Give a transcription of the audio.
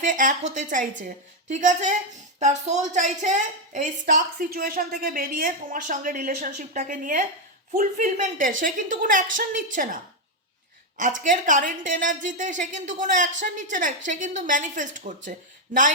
এক হতে চাইছে, ঠিক আছে? তার সোল চাইছে এই স্টাক সিচুয়েশন থেকে বেরিয়ে তোমার সঙ্গে রিলেশনশিপটাকে নিয়ে ফুলফিলমেন্টের। সে কিন্তু কোনো অ্যাকশন নিচ্ছে না আজকের কারেন্ট এনার্জিতে, সে কিন্তু কোনো অ্যাকশন নিচ্ছে না, সে কিন্তু ম্যানিফেস্ট করছে।